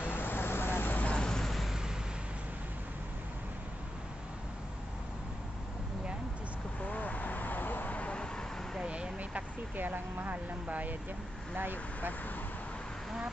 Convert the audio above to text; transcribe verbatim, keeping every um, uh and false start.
Sana maraming tao. Ayan, Diyos ko po, ang balot na balot ni Inday. Ayan, may taxi, kaya lang mahal ng bayad yan. Layo kasi. Mga